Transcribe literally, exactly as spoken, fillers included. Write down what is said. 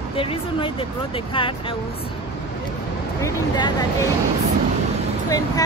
The reason why they brought the cart, I was reading the other day, is to encourage.